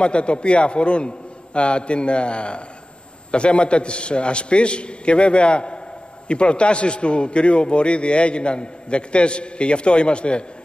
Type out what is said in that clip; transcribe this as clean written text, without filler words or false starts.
Τα οποία αφορούν τα θέματα της ΑΣΠΗΣ και βέβαια οι προτάσεις του κυρίου Βορίδη έγιναν δεκτές και γι' αυτό είμαστε.